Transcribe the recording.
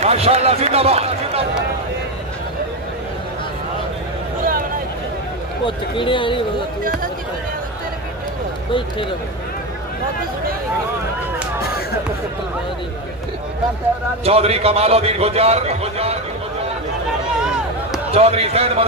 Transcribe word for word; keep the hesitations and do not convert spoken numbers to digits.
माशाअल्लाह जिंदाबाद। चौधरी कमालुद्दीन गुज्जर, चौधरी सैद।